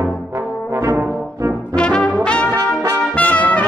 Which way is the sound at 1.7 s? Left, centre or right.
Centre.